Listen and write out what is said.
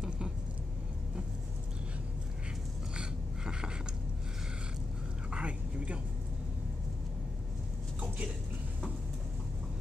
All right, here we go. Go get it.